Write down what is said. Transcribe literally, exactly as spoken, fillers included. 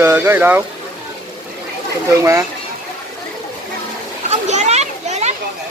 Có gì đâu. Bình thường mà. Không dễ lắm, dễ lắm.